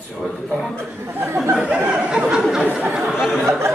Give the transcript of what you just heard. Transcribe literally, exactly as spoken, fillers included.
Все, это так.